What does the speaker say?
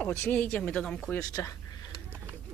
Chodź, nie idziemy do domku jeszcze.